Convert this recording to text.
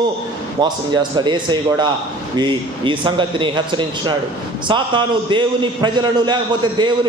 మోసం చేస్తాడు. యేసయ్య కూడా ఈ సంగతిని హెచ్చరించినాడు. సాతాను దేవుని ప్రజలను లేకపోతే దేవుని